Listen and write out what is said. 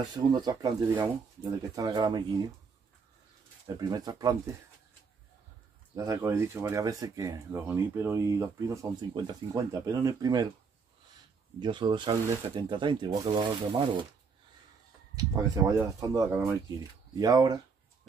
El segundo trasplante, digamos, desde que está la calama y quirio. El primer trasplante, ya sabéis que os he dicho varias veces que los juníperos y los pinos son 50-50, pero en el primero yo suelo echarle 70-30, igual que los demás árboles, para que se vaya adaptando a la calama y quirio. Y ahora